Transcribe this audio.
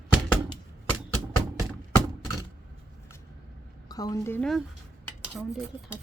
가운데도 다.